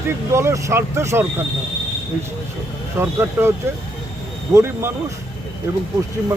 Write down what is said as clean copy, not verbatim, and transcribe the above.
দলের স্বার্থে সরকার না, এই সরকারটা হচ্ছে গরিব মানুষ এবং পশ্চিমবাংলা।